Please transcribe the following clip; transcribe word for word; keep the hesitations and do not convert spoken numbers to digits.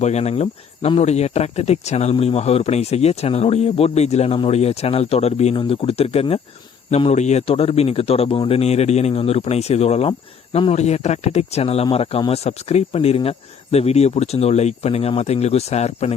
உபகரணங்களும் நம்மளுடைய Tractor Tech channel மூலியமாக விற்பனை செய்ய சேனலுடைய போர்ட் பேஜில் நம்மளுடைய சேனல் தொடர்பு எண் வந்து கொடுத்துருக்கேங்க. நம்மளுடைய தொடர்பினுக்கு தொடர்பு கொண்டு நேரடியாக நீங்கள் வந்து விற்பனை செய்து கொள்ளலாம். நம்மளுடைய டிராக்டர்டெக் சேனலை மறக்காமல் சப்ஸ்கிரைப் பண்ணிடுங்க. இந்த வீடியோ பிடிச்சிருந்தோ லைக் பண்ணுங்கள், மற்றவங்களுக்கும் ஷேர் பண்ணுங்கள்.